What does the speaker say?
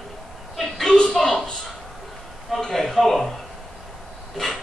It's like goosebumps. Okay, hold on.